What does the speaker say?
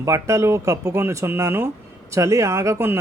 బట్టలు కప్పుకొనుచున్నను చలి ఆగకున్నది.